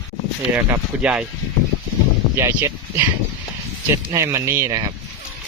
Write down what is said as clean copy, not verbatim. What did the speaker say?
นี่ครับคุณยาย ยายเช็ด เช็ดให้มันนี่นะครับ